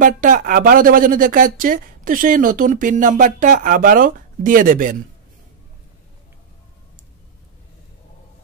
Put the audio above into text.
নাম্বারটা আবারও দেওয়ার জন্য দেখাচ্ছে, তো সেই নতুন পিন নাম্বারটা আবারও দিয়ে দেবেন।